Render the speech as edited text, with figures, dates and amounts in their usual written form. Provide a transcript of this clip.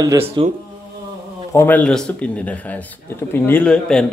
Formal ড্ৰেছটো পিন্ধি দেখাই আছোঁ। এইটো পিন্ধি লৈ পেণ্ট।